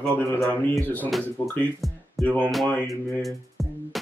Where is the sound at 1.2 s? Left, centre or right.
Centre.